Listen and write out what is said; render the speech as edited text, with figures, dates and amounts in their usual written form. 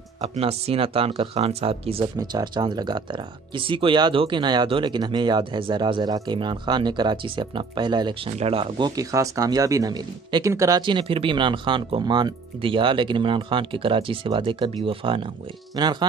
अपना सीना तान कर खान साहब की इज्जत में चार चांद लगाता रहा। किसी को याद हो कि ना याद हो, लेकिन हमें याद है ज़रा ज़रा कि इमरान खान ने कराची से अपना पहला इलेक्शन लड़ा, गो की खास कामयाबी न मिली, लेकिन कराची ने फिर भी इमरान खान को मान दिया। लेकिन इमरान खान के कराची से वादे कभी वफा न हुए। इमरान खान।